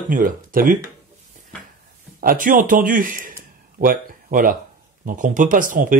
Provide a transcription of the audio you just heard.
Mieux là, t'as vu? As-tu entendu? Ouais, voilà. Donc on peut pas se tromper.